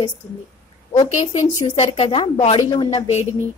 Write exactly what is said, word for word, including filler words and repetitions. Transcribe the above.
చేస్తుంది. Okay friends, చూసారు కదా, బాడీలో ఉన్న వేడిని.